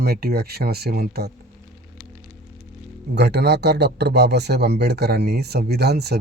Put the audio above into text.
Affirmative action असे म्हणतात. घटनाकार doctor Babasaheb आंबेडकरांनी संविधान सभेत.